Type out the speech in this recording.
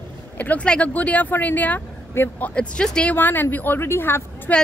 It looks like a good year for India. It's just day one and we already have 12.